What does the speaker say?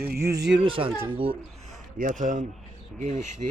120 santim bu yatağın genişliği.